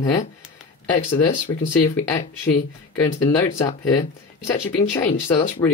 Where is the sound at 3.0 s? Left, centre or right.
Centre.